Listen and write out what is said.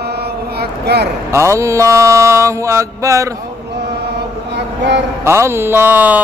Akbar. Allahu Akbar. Allahu Akbar. Allah.